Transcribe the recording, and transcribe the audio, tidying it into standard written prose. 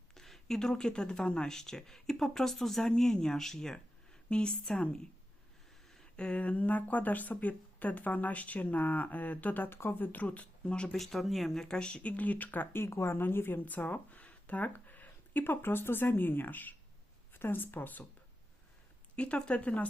I drugie te 12. I po prostu zamieniasz je miejscami. Nakładasz sobie te 12 na dodatkowy drut, może być to, nie wiem, jakaś igliczka, igła, no nie wiem co, tak? I po prostu zamieniasz w ten sposób. I to wtedy na